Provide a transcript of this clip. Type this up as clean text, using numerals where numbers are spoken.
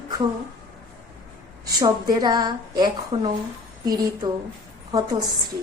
শব্দেরা এখনো পীড়িত হতশ্রী।